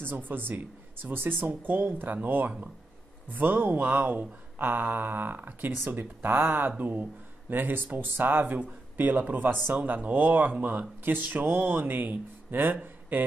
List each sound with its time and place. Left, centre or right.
0.0 s a man's voice: right